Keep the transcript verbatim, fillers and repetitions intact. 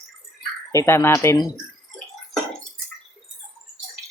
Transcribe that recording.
Kita natin.